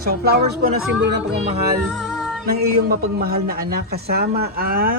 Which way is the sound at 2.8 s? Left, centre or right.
Right.